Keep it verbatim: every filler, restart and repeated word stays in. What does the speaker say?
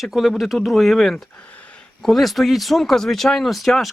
Коли буде тут другий гвинт. Коли стоїть сумка, звичайно, стяжка.